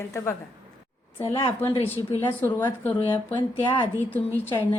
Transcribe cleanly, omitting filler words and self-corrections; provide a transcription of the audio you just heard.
बघा. चला, आपण रेसिपीला सुरुवात करूया, पण त्याआधी तुम्ही चॅनल.